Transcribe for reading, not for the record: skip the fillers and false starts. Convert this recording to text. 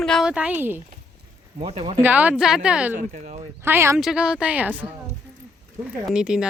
गावात आहे हे. मोठ्या मोठ्या गावात जात. सारख्या गाव आहेत. हाय, आमच्या गावात आहे असं. नितीन.